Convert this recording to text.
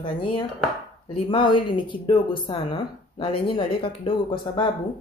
Changanyia. Limao hili ni kidogo sana na lenyewe naliweka kidogo kwa sababu.